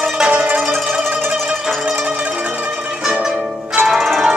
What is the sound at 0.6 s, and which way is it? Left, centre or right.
Music, centre.